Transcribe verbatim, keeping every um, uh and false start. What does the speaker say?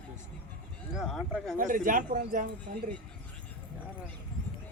ಹಂಗ ಆಂಟ್ರಾಗ ಹಂಗ. ಜಾನ್ಪುರ ಜಾನ್ ಅನ್ರಿ. ಯಾರ?